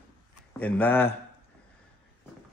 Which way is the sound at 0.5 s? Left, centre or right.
Centre.